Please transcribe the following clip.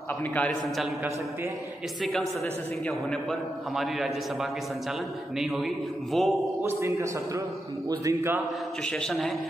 अपने कार्य संचालन कर सकती है। इससे कम सदस्य संख्या होने पर हमारी राज्यसभा के संचालन नहीं होगी। वो उस दिन का सत्र, उस दिन का जो सेशन है।